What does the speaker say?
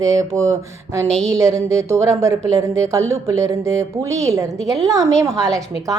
நெய்யிலேருந்து, துவரம்பருப்புலேருந்து, கல்லுப்புலேருந்து, புளியிலேருந்து எல்லாமே மகாலட்சுமி.